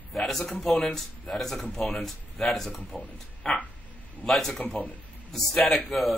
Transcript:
That is a component, that is a component, that is a component. Ah, light's a component. The static